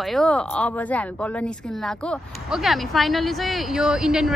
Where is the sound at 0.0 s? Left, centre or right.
Centre.